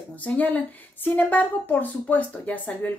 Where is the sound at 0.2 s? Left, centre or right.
Left.